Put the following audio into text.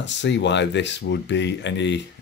See why this would be any